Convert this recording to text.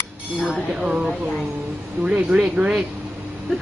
ดูจะ โอ้โห ดูเลข ดูเลข ดูเลข